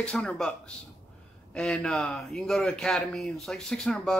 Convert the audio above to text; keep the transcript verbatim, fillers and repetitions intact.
six hundred bucks. And uh, you can go to Academy, and it's like six hundred bucks.